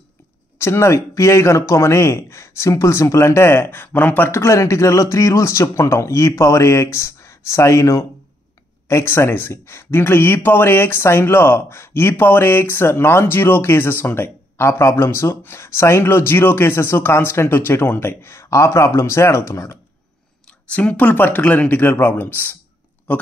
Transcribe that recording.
చిన్నవి pi కనుక్కోమని simple simple అంటే మనం పర్టికులర్ ఇంటిగ్రల్లో 3 రూల్స్ చెప్పుకుంటాం, ఈ power AX, sign X అనేసి. దీంట్లో ఈ power AX సైన్లో e power a x non zero cases ఉంటాయి ఆ ప్రాబ్లమ్స్, సైన్లో zero cases constant వచ్చేటివి ఉంటాయి, ఆ ప్రాబ్లమ్సే అడుగుతున్నాడు. Simple particular integral problems.